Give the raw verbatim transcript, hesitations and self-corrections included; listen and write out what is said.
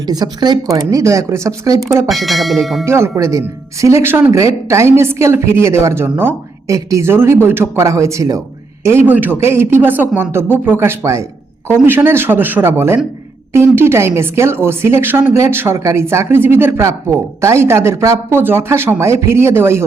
Subscribe করেননি, দয়া করে সাবস্ক্রাইব করে পাশে থাকা বেল আইকনটি অল করে দিন। Selection grade, time scale ফিরিয়ে দেওয়ার জন্য একটি জরুরি বৈঠক করা হয়েছিল। এই বৈঠকে ইতিবাচক মন্তব্য প্রকাশ পায়। কমিশনের সদস্যরা বলেন, তিনটি টাইম স্কেল ও সিলেকশন গ্রেড সরকারি চাকরিজীবীদের প্রাপ্য, তাই তাদের প্রাপ্য যথাসময়ে ফিরিয়ে দেওয়াই।